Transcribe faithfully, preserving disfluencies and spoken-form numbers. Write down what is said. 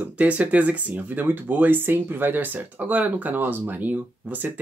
Tenho certeza que sim, a vida é muito boa e sempre vai dar certo. Agora no canal Azul Marinho, você tem